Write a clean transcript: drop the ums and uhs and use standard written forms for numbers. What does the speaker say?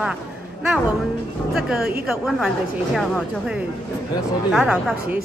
那我们这个一个温暖的学校哈，就会打扰到学。